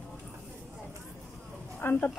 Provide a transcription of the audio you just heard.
Antep.